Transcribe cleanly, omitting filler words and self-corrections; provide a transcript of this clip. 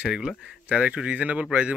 শাড়িগুলো যারা একটু রিজনেবল প্রাইসের।